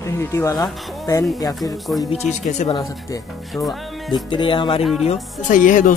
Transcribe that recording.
Electricity वाला pen या फिर कोई भी चीज़ कैसे बना सकते हैं। तो देखते रहिए हमारी वीडियो। ऐसा ये है दोस्तों।